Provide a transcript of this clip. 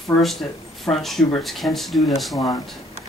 First at Franz Schubert's Kennst du das Land?